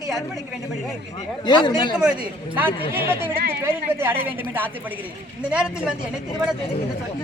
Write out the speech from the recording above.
அர்ப்பணிக்க வேண்டும் என்று நினைக்கின்றேன். அப்படி இருக்கும்பொழுது நான் சிற்றின்பத்தை விடுத்து பேரின்பத்தை அடைய வேண்டும் என்று ஆசைப்படுகிறேன். இந்த நேரத்தில் வந்து என்னை திருமணம் செய்து.